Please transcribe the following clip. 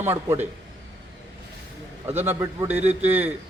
ಮಾಡಿಕೊಡಿ. ಅದನ್ನು ಬಿಟ್ಬಿಟ್ಟು ಈ ರೀತಿ.